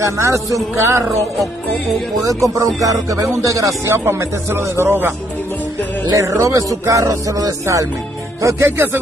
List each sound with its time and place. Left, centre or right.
0.0 s speech: right
2.2 s speech: right
6.1 s speech: right